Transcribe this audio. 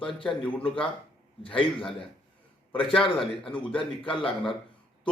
संस्थांच्या निवडणुका जाहीर झाल्या, प्रचार झाले आणि उद्या निकाल लागणार.